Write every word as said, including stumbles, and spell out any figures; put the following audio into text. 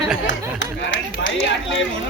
कारण बाई आणली म्हणून.